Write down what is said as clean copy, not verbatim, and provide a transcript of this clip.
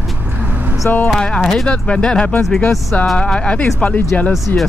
So I hate it when that happens because I think it's partly jealousy.